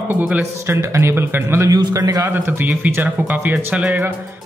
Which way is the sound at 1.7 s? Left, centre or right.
Right.